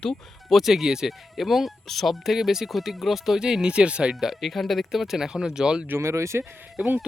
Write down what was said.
পচে গিয়েছে এবং সব থেকে বেশি ক্ষতিগ্রস্ত হয়েছে এই নিচের সাইডটা। এখানটা দেখতে পাচ্ছেন এখনও জল জমে রয়েছে এবং।